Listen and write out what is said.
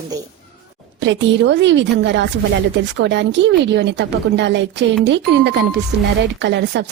ప్రతిరోజు ఈ విధంగా రాశి ఫలాలు తెలుసుకోవడానికి వీడియోని తప్పకుండా లైక్ చేయండి. క్రింద కనిపిస్తున్న రెడ్ కలర్.